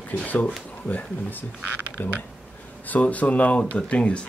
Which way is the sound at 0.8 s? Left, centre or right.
Left.